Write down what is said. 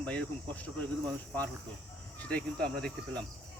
বা এরকম কষ্ট করে কিন্তু মানুষ পার হতো, সেটাই কিন্তু আমরা দেখতে পেলাম।